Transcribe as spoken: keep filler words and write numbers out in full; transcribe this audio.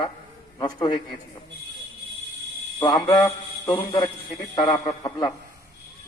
নষ্ট হয়ে গিয়েছিল। তো আমরা তরুণ যারা কৃষিবিদ, তারা আমরা ভাবলাম।